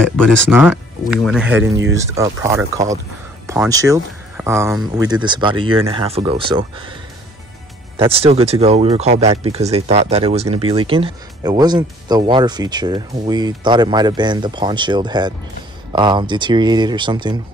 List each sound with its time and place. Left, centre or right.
0.0 s speech: centre
1.6 s speech: right
2.0 s speech: centre
8.0 s speech: centre